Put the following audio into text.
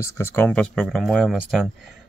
Viskas kompas programuojamas ten.